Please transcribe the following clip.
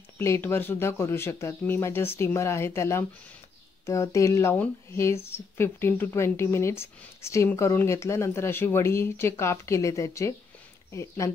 प्लेटवर सुद्धा करू शकतात. मी माझं स्टीमर आहे त्याला तेल लावून हे 15 to 20 minutes steam करून घेतलं. नंतर अशी वडीचे काप केले त्याचे. नंतर.